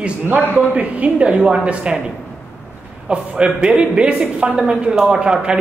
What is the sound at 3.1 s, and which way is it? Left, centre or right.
Speech, right.